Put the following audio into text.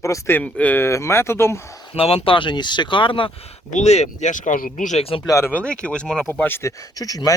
Простим методом, навантаженість шикарна. Були, я ж кажу, дуже екземпляри великі. Ось можна побачити, чуть-чуть.